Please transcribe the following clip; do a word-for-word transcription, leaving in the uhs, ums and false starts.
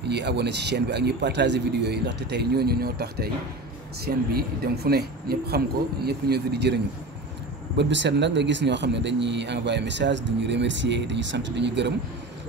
Ñuy abonné ci chaîne bi ak ñuy partager vidéo yi, ndaxte tey ñooñu ñoo tax tey chaîne bi dem fu ne, ñëpp xam ko, ñëpp ñoo fi di jëriñu. Bët bu set nag nga gis ñoo xam ne dañuy envoyé message, di ñu remercier, di ñu sant, di ñu gërëm.